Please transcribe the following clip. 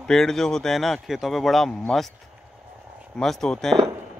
पेड़ जो होते हैं ना खेतों पे बड़ा मस्त मस्त होते हैं।